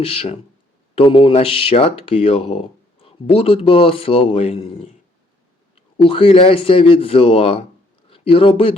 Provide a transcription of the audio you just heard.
Іншим, тому нащадки його будуть благословенні. Ухиляйся від зла і роби.